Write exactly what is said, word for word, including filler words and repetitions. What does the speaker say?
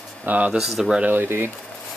Uh, this is the red L E D.